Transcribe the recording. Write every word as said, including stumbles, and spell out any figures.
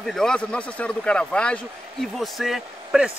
Maravilhosa, Nossa Senhora do Caravaggio, e você precisa.